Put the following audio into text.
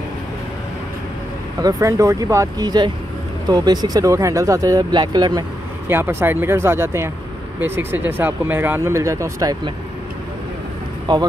अगर front door की बात की जाए तो बेसिक से डोर हैंडल्स आते हैं ब्लैक कलर में, यहाँ पर साइड मिरर्स आ जाते हैं बेसिक से, जैसे आपको मेहरान में मिल जाते हैं उस टाइप में। ओवर।